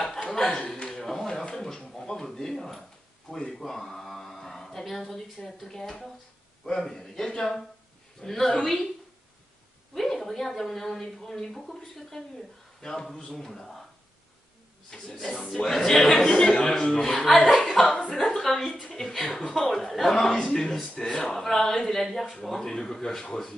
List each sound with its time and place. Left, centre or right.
0.3 s speech: centre
0.8 s a sound: centre
5.6 s a man's voice: centre
9.9 s a man's voice: centre
14.9 s a man's voice: centre
17.6 s chuckle: centre
18.1 s a sound: centre
18.9 s a man's voice: centre
20.3 s a man's voice: centre